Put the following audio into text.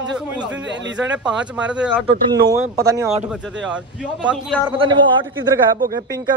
उस दिन लीजा ने 5 मारे थे यार, टोटल 9 है, पता नहीं 8 बचे थे यार। बाकी यार पता नहीं वो 8 किधर गायब हो गए। पिंक।